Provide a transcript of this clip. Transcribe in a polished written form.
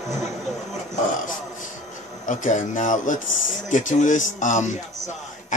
Okay, now let's get to this.